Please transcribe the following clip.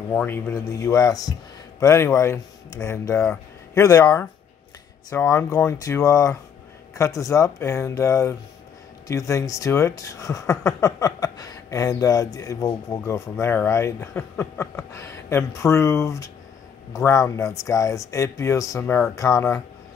Weren't even in the U.S. But anyway, and here they are. So I'm going to cut this up and do things to it. And we'll go from there, right? Improved groundnuts, guys. Apios americana.